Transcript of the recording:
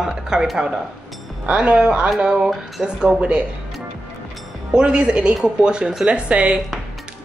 Curry powder. I know, just go with it. All of these are in equal portions. So let's say